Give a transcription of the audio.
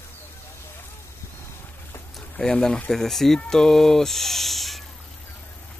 Ahí andan los pececitos.